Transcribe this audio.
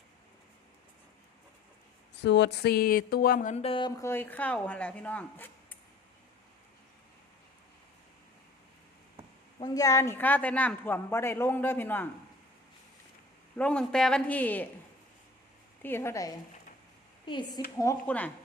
สูตรสี่ตัวเหมือนเดิมเคยเข้าหั่นแหละพี่น้อง บางยานี่ค่าแต่น้ำท่วมบ่ได้ลงเด้อพี่น้อง ลงตั้งแต่วันที่เท่าไหร่ ที่16คุณน่ะ